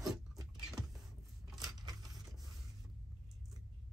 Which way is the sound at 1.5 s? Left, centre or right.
Centre.